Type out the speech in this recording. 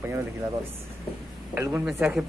Compañeros legisladores. ¿Algún mensaje?